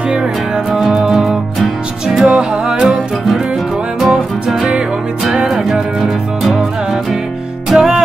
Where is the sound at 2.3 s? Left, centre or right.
Right.